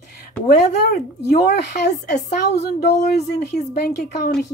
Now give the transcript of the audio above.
Whether Yor has $1,000 in his bank account,